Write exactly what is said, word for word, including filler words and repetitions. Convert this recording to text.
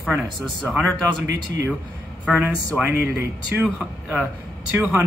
Furnace. So this is a hundred thousand B T U furnace, so I needed a two, uh, two hundred.